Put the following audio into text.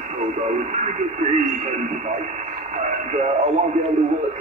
I was really good to hear you, Tony, tonight, and I want to be able to work.